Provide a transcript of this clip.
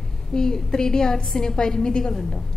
ഈ 3D ആർട്സിന് പരിമിതികളുണ്ടോ?